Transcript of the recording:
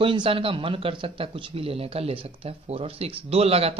कोई इंसान का मन कर सकता है कुछ भी लेने का, ले सकता है 4 और 6, दो लगातार।